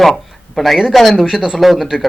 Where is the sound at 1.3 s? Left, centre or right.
Centre.